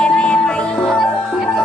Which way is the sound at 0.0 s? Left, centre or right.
Centre.